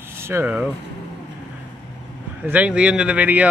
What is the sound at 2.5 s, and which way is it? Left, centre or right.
Speech, centre.